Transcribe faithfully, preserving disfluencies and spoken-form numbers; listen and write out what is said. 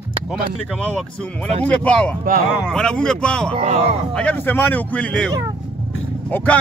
Kwa majina kama wa Kisumu, wanabunge power. Wanabunge power. Acha tusemane ukweli leo. Okanga.